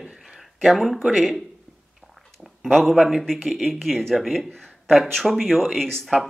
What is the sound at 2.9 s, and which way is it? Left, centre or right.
Speech, centre.